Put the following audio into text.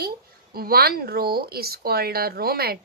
One row is called a row matrix.